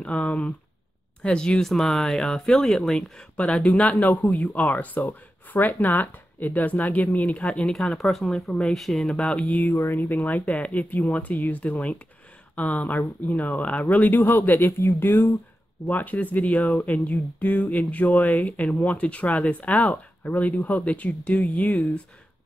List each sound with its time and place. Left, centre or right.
0.0 s speech: left
3.3 s speech: left
8.7 s speech: centre
9.1 s speech: centre; by 15.1 s left
15.9 s speech: left